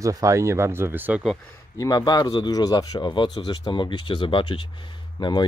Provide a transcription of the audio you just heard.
Fajnie, bardzo wysoko i ma bardzo dużo zawsze owoców. Zresztą mogliście zobaczyć na moim